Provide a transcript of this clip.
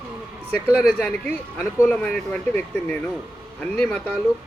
సెక్యులరిజానికి అనుకూలమైనటువంటి వ్యక్తిని నేను. అన్ని మతాలు.